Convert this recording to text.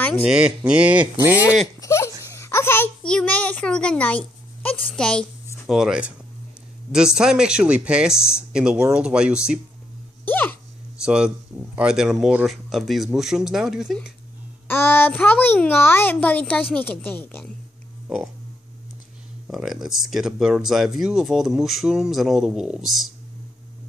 Nah, nah, nah. Okay, you made it through the night. It's day. All right. Does time actually pass in the world while you sleep? Yeah. So, are there more of these mushrooms now, do you think? Probably not, but it does make it day again. Oh. All right, let's get a bird's eye view of all the mushrooms and all the wolves.